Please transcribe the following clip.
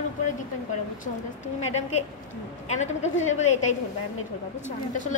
উপরে ডিপেন্ড করে, বুঝছো? তুমি ম্যাডামকে অ্যানাটমিক্যাল বলে এটাই ধরবা, এমনি ধরবা, বুঝছো? আমি তো আসলে।